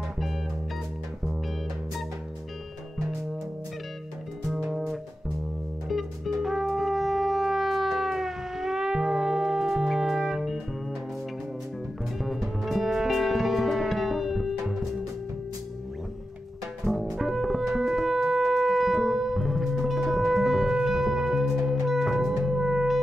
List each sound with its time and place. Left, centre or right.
4.5 s music: centre
12.2 s music: centre
16.8 s music: centre